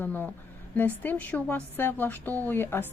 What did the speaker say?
Не з тим, що у вас все влаштовує, а з